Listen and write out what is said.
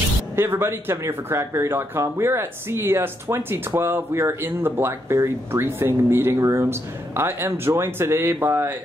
Hey everybody, Kevin here for CrackBerry.com. We are at CES 2012. We are in the BlackBerry briefing meeting rooms. I am joined today by